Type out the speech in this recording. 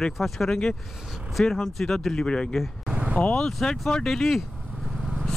Breakfast करेंगे, फिर हम सीधा दिल्ली पर जाएंगे। All set for Delhi.